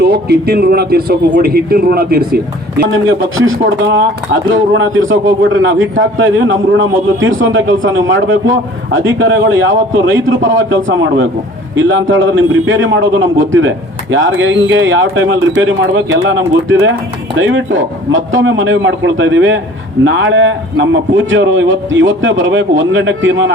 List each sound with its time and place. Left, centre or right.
0.0 s a man's voice: right